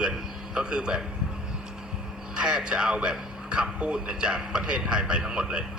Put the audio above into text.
อนก็คือแบบ แทบจะเอาแบบคำพูดจากประเทศไทยไปทั้งหมดเลย